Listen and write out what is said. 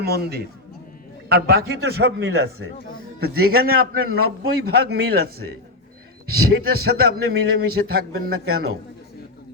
মন্দির, আর বাকি তো সব মিল আছে। তো যেখানে আপনার 90% মিল আছে, সেটার সাথে আপনি মিলেমিশে থাকবেন না কেন?